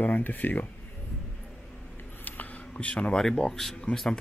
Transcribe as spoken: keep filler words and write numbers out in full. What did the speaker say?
Veramente figo. Qui ci sono vari box, come stanno.